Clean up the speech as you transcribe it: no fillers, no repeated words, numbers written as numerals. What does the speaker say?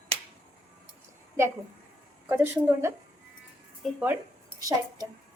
দেখো কত সুন্দর না? এরপর সাইডটা।